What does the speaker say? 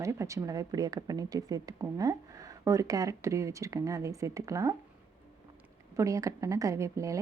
மாதிரி பச்சை மிளகாய் பொடியாக கட் பண்ணிவிட்டு சேர்த்துக்கோங்க. ஒரு கேரட் துருவி வச்சுருக்கேங்க, அதையும் சேர்த்துக்கலாம். பொடியாக கட் பண்ண கருவேப்பிலையில.